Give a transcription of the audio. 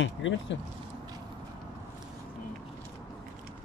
Gamit ito.